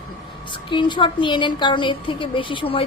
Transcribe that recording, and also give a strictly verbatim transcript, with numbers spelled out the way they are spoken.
Screenshot নিয়ে নেন, কারণ এর থেকে বেশি সময়।